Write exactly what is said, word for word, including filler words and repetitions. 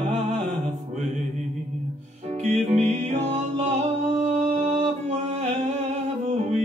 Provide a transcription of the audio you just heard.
Pathway. Give me your love wherever we.